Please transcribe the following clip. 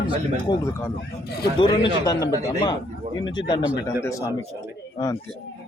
ముట్టుకోకూడదు కాళ్ళు. ఇక దూరం నుంచి దండం పెట్టు అమ్మా, ఈ నుంచి దండం పెట్టు అంతే స్వామికి. అంతే.